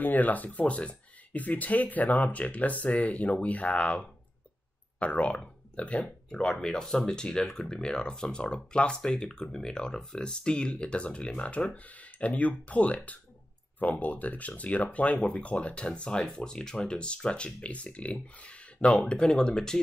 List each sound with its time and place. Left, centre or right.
0.0 s speech: left
6.3 s speech: centre